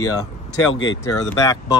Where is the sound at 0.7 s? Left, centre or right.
Left.